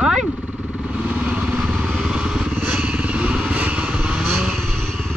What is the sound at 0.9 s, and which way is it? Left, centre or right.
Motorcycle, right.